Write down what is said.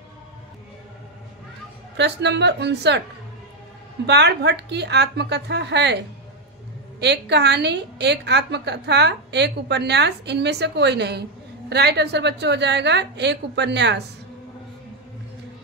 प्रश्न नंबर 59, बाणभट्ट की आत्मकथा है? एक कहानी, एक आत्मकथा, एक उपन्यास, इनमें से कोई नहीं। राइट आंसर बच्चों हो जाएगा एक उपन्यास।